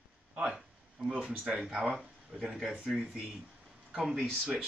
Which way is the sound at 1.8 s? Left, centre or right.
Centre.